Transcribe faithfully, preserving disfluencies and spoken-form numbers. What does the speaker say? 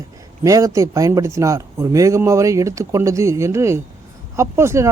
மேகத்தை பயன்படுத்தினார். ஒரு மேகம் அவரை எடுத்துக்கொண்டது என்று அப்போஸ்தலர்.